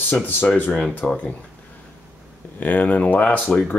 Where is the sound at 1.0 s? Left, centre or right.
Left.